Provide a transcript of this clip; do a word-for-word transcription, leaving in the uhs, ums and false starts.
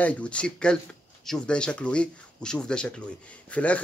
وتسيب كلب. شوف ده شكله إيه وشوف ده شكله إيه في الآخر.